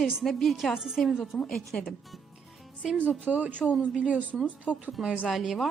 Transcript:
İçerisine bir kase semizotumu ekledim. Semizotu çoğunuz biliyorsunuz tok tutma özelliği var.